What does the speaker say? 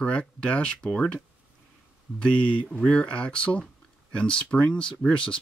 Correct dashboard, the rear axle and springs, rear suspension.